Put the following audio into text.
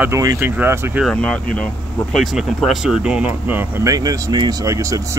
Not doing anything drastic here. I'm not, you know, replacing a compressor or doing no. A maintenance means, like I said, the